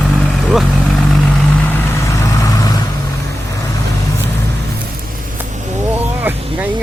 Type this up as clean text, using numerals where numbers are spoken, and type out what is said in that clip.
โอ้ยไง